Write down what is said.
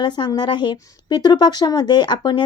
सांगणार आहे. पितृपक्षामध्ये आपण या.